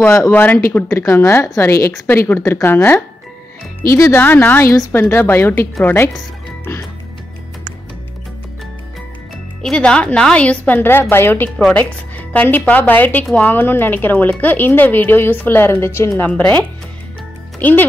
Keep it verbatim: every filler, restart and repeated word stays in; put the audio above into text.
Warranty கொடுத்துருக்காங்க, sorry expiry கொடுத்துருக்காங்க. இதுதான் நான் யூஸ் பண்ணுற பயோட்டிக் ப்ராடக்ட்ஸ். இதுதான் நான் யூஸ் பண்ணுற பயோட்டிக் ப்ராடக்ட்ஸ். கண்டிப்பாக பயோட்டிக் வாங்கணும்னு நினைக்கிறவங்களுக்கு இந்த வீடியோ யூஸ்ஃபுல்லாக இருந்துச்சுன்னு நம்புகிறேன். இந்த